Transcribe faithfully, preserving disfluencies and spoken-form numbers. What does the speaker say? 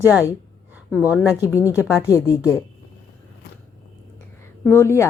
যাই, মন্নাকি বিনিকে পাঠিয়ে দিই গে। বলিয়া।